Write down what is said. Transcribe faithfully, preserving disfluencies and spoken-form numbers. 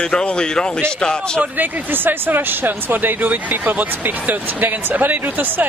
It only it only stops. They, You know what, they criticize Russians, what they do with people what speak the against, but they do the same.